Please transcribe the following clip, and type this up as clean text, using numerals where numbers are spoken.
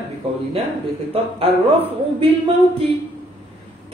Biqaulina bil khitab ar-raf'u bil mauti.